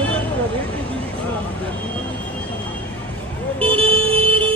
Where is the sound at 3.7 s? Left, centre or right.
Centre.